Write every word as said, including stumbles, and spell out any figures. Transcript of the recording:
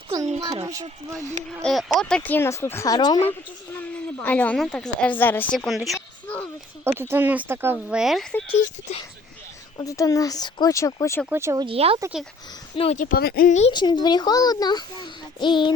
Ну, коротше. Е, отакі у нас тут хороми. Альона, так, зараз, секундочку. Отут у нас така верх такий тут. Отут у нас куча, куча, куча одіял таких. Ну, типу, ніч, на дворі холодно. І.